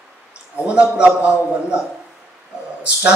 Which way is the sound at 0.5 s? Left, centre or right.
Centre.